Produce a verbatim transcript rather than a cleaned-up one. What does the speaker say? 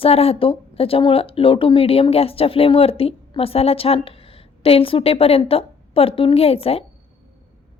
राहतो, त्याच्यामुळं low to medium गॅसच्या फ्लेमवरती मसाला छान तेल सुटेपर्यंत परतून घ्यायचा आहे.